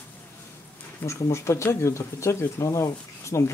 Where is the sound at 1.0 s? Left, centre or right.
Left.